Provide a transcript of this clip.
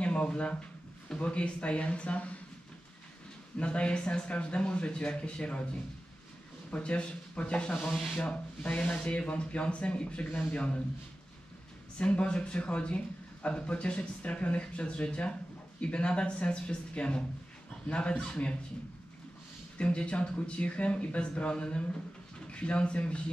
Niemowlę w ubogiej stajence nadaje sens każdemu życiu, jakie się rodzi. Pociesza, daje nadzieję wątpiącym i przygnębionym. Syn Boży przychodzi, aby pocieszyć strapionych przez życie i by nadać sens wszystkiemu, nawet śmierci. W tym dzieciątku cichym i bezbronnym, kwilącym w